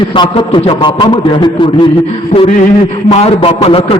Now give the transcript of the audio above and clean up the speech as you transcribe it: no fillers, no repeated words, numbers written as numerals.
ताकद तुझ्या बापामध्ये आहे. पोरी, पोरी, मार बापाला.